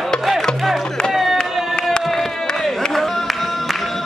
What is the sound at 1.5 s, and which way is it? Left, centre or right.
Music, centre.